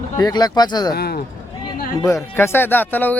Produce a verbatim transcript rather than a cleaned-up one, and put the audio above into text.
एक लाख पाच हजार. बर, कसं आहे दाताला वगैरे?